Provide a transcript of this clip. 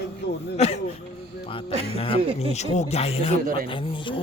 ป้าแตนนะครับ มีโชคใหญ่นะครับป้าแตนมีโช